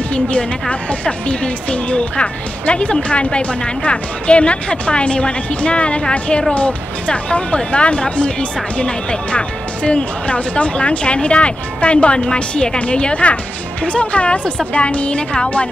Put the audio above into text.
ทีมเยือนนะคะ พบกับ BBCU ค่ะ และที่สำคัญไปกว่านั้นค่ะ เกมนัดถัดไปในวันอาทิตย์หน้านะคะ เทโรจะต้องเปิดบ้านรับมืออีสานยูไนเต็ดค่ะ ซึ่งเราจะต้องล้างแค้นให้ได้ แฟนบอลมาเชียร์กันเยอะๆค่ะ คุณผู้ชมคะสุดสัปดาห์นี้นะคะ วัน